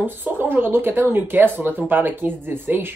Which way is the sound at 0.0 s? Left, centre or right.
Right.